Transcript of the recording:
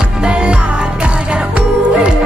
Bella, gotta get ooh.